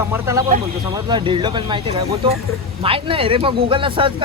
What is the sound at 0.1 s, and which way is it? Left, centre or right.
Speech, centre.